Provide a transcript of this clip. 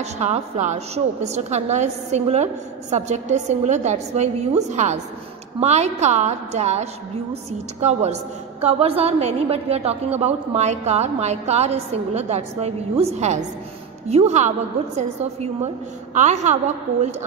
Half flower show. Mr. Khanna is singular, subject is singular, that's why we use has. My car dash blue seat covers. Covers are many, but we are talking about my car. My car is singular, that's why we use has. You have a good sense of humor. I have a cold.